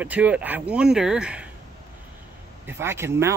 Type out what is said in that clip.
To it, I wonder if I can mount.